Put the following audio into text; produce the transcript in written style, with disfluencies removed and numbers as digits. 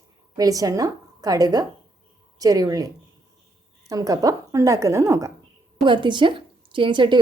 വെളിച്ചെണ്ണ, കടുക്, ചെറിയുള്ളി. നമുക്കപ്പം ഉണ്ടാക്കുന്നത് നോക്കാം. കത്തിച്ച് ചീനിച്ചട്ടി.